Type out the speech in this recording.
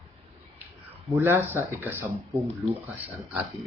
Mula sa 10 Lucas ang ating